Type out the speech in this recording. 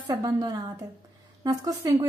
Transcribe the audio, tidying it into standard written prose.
Abbandonate. Nascoste in quei